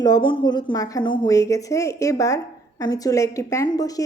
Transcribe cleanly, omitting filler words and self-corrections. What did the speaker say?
লবণ হলুদ মাখানো হয়ে গেছে। এবার আমি চুলায় একটি প্যান বসিয়ে